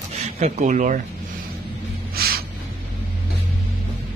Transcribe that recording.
Nga color.